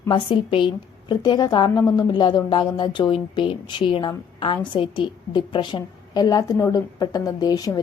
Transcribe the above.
Muscle pain, പ്രത്യേക കാരണമൊന്നുമില്ലാതെ ഉണ്ടാകുന്ന joint pain, ക്ഷീണം, ആങ്സൈറ്റി, ഡിപ്രഷൻ, എല്ലാത്തിനോടും പെട്ടെന്ന് ദേഷ്യം.